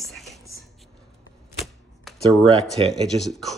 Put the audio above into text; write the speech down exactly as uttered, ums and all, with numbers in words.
Seconds. Direct hit. It just